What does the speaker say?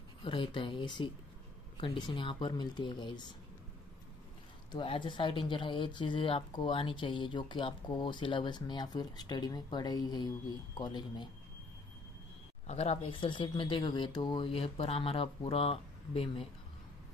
रहता है। ऐसी कंडीशन यहाँ पर मिलती है गाइस। तो as a site engineer ये चीज़ें आपको आनी चाहिए जो कि आपको सिलेबस में या फिर स्टडी में पढ़ाई गई होगी कॉलेज में। अगर आप एक्सेल सीट में देखोगे तो यह पर हमारा पूरा बीम है।